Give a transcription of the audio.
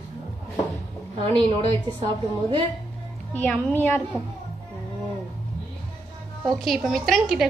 ஆனியனோட வச்சு சாப்பிடும்போது யம்மியாக இருக்கும். ஓகே, இப்போ மித்ரன் கிட்ட.